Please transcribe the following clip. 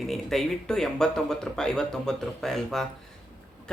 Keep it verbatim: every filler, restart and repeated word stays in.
ದಯವಿಟ್ಟು ಎಂಬತ್ತೊಂಬತ್ತು ರೂಪಾಯಿ, ಐವತ್ತೊಂಬತ್ತು ರೂಪಾಯಿ ಅಲ್ವಾ?